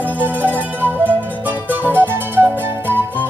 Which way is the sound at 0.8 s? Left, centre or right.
Right.